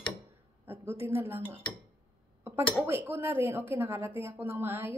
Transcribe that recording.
At buti na lang, pag uwi ko na rin, okay, nakarating ako ng maayos.